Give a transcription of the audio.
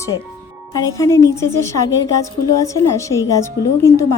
আর এখানে নিচে যে শাকের গাছগুলো আছে না, সেই গাছগুলোও কিন্তু।